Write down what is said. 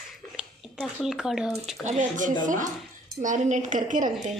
इतना फुल कड़ हो चुका है। अभी अच्छे से मैरिनेट करके रख देंगे।